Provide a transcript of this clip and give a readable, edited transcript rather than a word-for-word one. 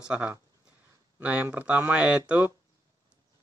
Usaha. Nah, yang pertama yaitu